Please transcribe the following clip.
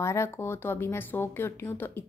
मुबारक हो। तो अभी मैं सो के उठी हूँ तो।